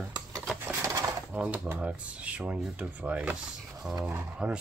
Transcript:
On the box showing your device. 100.